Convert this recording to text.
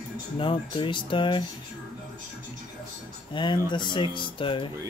No 3-star. And the 6-star.